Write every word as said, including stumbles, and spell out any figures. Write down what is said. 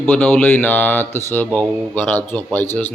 बनवलंय ना तसं भाऊ घरात झोपायचंच.